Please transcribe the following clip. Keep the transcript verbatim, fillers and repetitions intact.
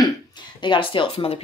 They gotta steal it from other people.